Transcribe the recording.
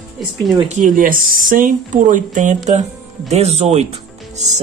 Esse pneu aqui ele é 100 por 80 18.